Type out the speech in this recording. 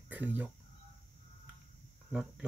คือยก ลด